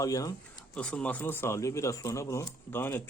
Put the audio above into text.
Klavyenin ısınmasını sağlıyor. Biraz sonra bunu daha net.